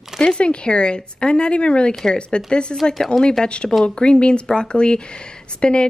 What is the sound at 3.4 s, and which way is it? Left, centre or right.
Speech, left.